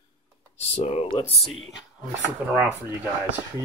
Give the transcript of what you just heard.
So let's see. Let me flip it around for you guys. Here